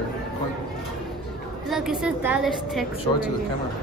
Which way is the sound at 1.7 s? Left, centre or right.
Centre.